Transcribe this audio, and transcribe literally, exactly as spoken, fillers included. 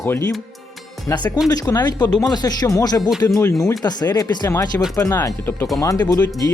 Голів. На секундочку навіть подумалося, що може бути нуль нуль та серія післяматчевих пенальті, тобто команди будуть діяти.